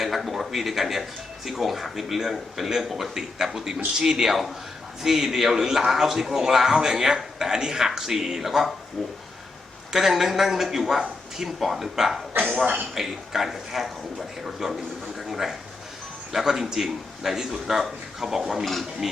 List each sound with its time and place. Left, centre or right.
0.0 s speech: centre
9.9 s speech: centre
12.3 s speech: right
12.9 s a man's voice: centre
18.6 s speech: centre